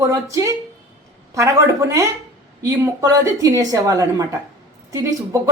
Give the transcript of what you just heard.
వచ్చి పరగడుపునే ఈ ముక్కలోది తినేసేవాళ్ళు అనమాట. తినేసి బుగ్గ.